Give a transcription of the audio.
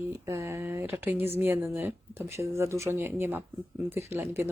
raczej niezmienny. Tam się za dużo nie ma wychyleń w jedną.